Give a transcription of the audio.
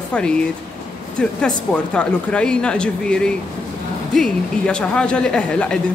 Affarijiet tesporta l-Ukrajina, ġifieri din hija xi ħaġa li eħe la qegħdin.